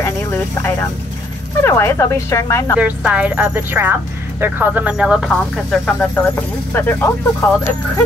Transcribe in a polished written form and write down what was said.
Any loose items. Otherwise, I'll be sharing my other side of the tram. They're called a Manila palm because they're from the Philippines, but they're also called a